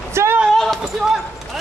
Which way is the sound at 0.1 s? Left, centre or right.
Right.